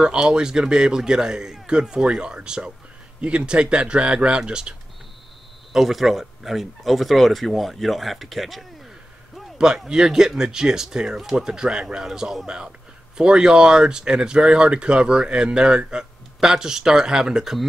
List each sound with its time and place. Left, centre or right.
0.0 s speech: centre
5.7 s speech: centre
9.8 s speech: centre